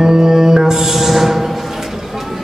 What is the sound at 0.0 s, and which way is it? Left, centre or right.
Music, centre.